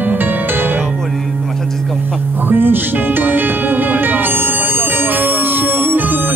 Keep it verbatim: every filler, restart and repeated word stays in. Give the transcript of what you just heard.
会是。